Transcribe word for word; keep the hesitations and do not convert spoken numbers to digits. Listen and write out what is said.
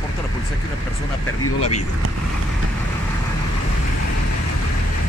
Reporta la policía que una persona ha perdido la vida.